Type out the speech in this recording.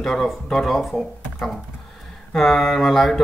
Dot font come on အာမလာပြီး။